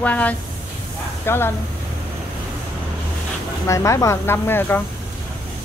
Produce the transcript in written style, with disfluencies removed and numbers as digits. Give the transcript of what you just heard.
Quang ơi, cho lên. Này máy 3 năm nha con.